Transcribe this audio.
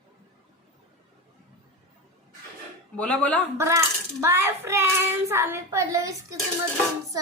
बोला बोला. Bye friends, आम्ही पडलो. मधून.